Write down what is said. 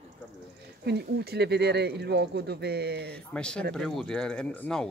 Quindi utile vedere il luogo dove Ma è sempre utile, no.